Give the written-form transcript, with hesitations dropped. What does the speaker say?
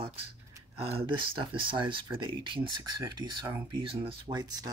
This stuff is sized for the 18650, so I won't be using this white stuff.